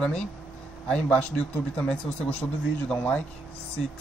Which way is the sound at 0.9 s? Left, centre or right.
Centre.